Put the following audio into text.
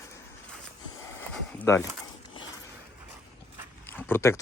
Далі. Протектор.